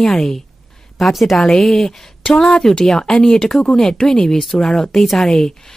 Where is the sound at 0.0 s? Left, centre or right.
Centre.